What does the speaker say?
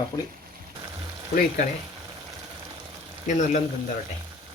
പുളി ഒഴിക്കണേ. ഇനി നല്ലൊന്ന് വെന്തോട്ടെ.